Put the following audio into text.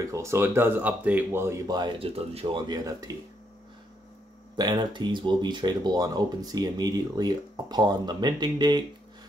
Cool. So it does update while you buy it, just doesn't show on the NFT. The NFTs will be tradable on OpenSea immediately upon the minting date.